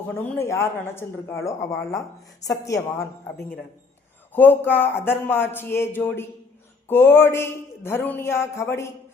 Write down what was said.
போகணும்னு யார் நினச்சின்னு இருக்காளோ அவெல்லாம் சத்தியவான் அப்படிங்கிறார். ஹோகா அதர்மாச்சியே ஜோடி கோடி தருணியா கபடி.